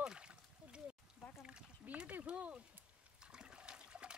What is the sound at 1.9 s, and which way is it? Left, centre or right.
Speech, right.